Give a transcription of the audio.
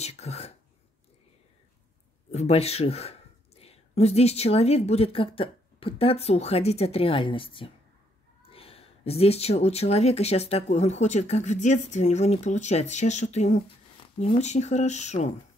В больших. Но здесь человек будет как-то пытаться уходить от реальности. Здесь у человека сейчас такой, он хочет, как в детстве, у него не получается. Сейчас что-то ему не очень хорошо.